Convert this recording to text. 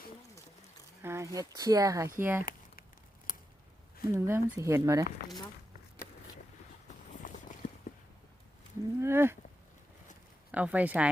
หาเห็ดเคียค่ะ เคีย มันถึงได้มันสิเห็นบ่เด้อ เห็นบ่ เอาไฟฉาย